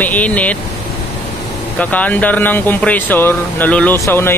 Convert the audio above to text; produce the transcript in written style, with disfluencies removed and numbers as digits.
Umiinit, kakaandar ng compressor, nalulusaw na.